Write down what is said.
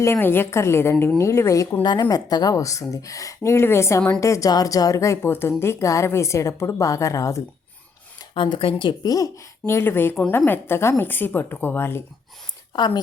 నీళ్ళు వేయక్కర్లేదండి, నీళ్ళు వేయకుండానే మెత్తగా వస్తుంది. నీళ్ళు వేసామంటే జారు జారుగా అయిపోతుంది, గారె వేసేటప్పుడు బాగా రాదు. అందుకని చెప్పి నీళ్ళు వేయకుండా మెత్తగా మిక్సీ పట్టుకోవాలి. ఆ.